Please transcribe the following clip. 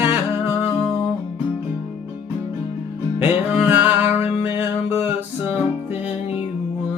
And I remember something you